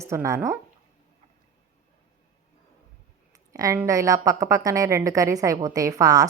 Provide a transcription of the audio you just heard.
చేస్తున్నాను. అండ్ ఇలా పక్క పక్కనే రెండు కర్రీస్ అయిపోతాయి. ఫాస్ట్.